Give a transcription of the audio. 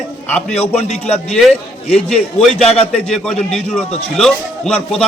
আপনি open declare দিয়ে এই যে ওই জায়গাতে যে কজন ডিউটিরত ছিল ওনার প্রধান।